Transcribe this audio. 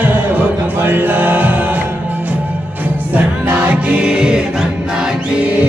ಹೋಗಮಳ್ಳ ಸಣ್ಣಾಗಿ ನನ್ನಾಗಿ.